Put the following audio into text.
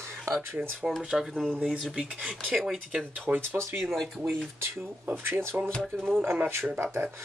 Transformers Dark of the Moon Laserbeak. Can't wait to get the toy. It's supposed to be in like wave 2 of Transformers Dark of the Moon. I'm not sure about that.